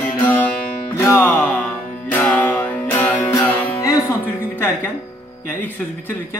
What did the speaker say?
La, la, la, la, la. En son türkü biterken, yani ilk sözü bitirirken.